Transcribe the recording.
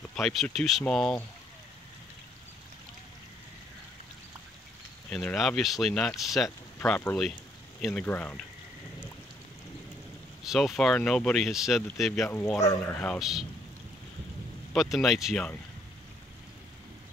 The pipes are too small, and they're obviously not set properly in the ground. So far, nobody has said that they've gotten water in their house, but the night's young.